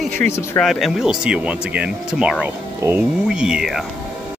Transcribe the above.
Make sure you subscribe, and we will see you once again tomorrow. Oh, yeah.